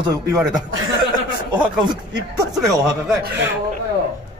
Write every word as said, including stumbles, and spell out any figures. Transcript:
と言われた。お墓、一発目がお墓かい。お墓よ。